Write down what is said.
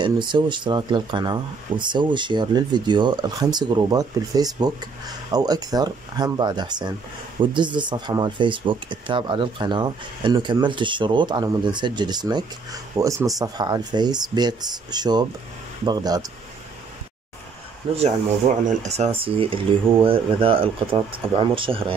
انه تسوي اشتراك للقناة وتسوي share للفيديو الخمس جروبات بالفيسبوك أو أكثر هم بعد أحسن، وتدز للصفحة مال فيسبوك التابعة للقناة انه كملت الشروط على مود نسجل اسمك واسم الصفحة على الفيس Pets Shop بغداد. نرجع لموضوعنا الأساسي اللي هو غذاء القطط بعمر شهرين.